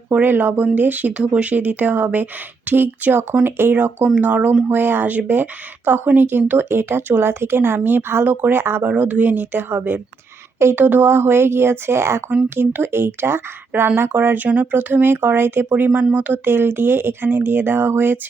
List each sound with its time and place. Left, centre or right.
0.1 s speech: right
1.1 s a woman's voice: right
4.2 s speech: right
4.7 s a woman's voice: right
8.8 s speech: right
10.6 s a woman's voice: right
10.8 s a woman's voice: right
12.5 s a woman's voice: right
16.4 s a woman's voice: right